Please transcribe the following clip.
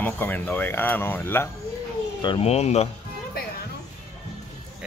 Estamos comiendo vegano, ¿verdad? Todo el mundo. Vegano.